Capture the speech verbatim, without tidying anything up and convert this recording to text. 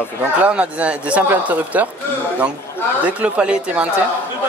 Donc là on a des, des simples interrupteurs. Donc dès que le palet est aimanté,